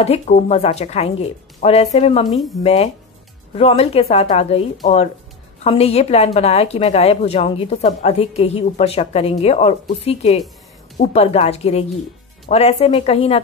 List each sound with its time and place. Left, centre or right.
0.0 s a woman's voice: left
2.2 s speech: centre
2.6 s a woman's voice: left